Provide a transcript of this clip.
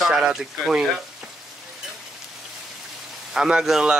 Shout out to Queen. I'm not gonna lie.